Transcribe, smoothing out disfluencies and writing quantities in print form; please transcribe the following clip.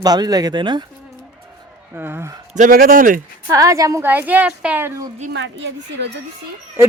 ভালোই লাগে, তাই না? যাবে তাহলে? হ্যাঁ, যামু গায়ে যে লুদি মার ইয়ে দিছি, রোদ দিছি।